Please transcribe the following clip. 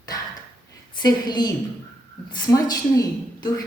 Так, це хліб. Смачний, духмяний.